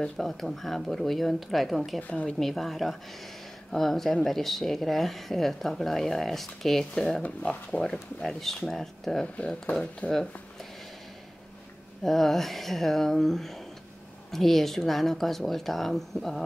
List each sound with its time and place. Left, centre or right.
0.0 s speech: centre
2.0 s speech: left
2.2 s speech: centre
7.2 s speech: centre
9.2 s speech: centre
12.0 s speech: centre